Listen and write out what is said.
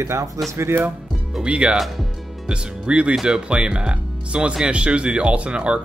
Get down for this video, but we got this really dope playmat. So once again, it shows you the alternate art.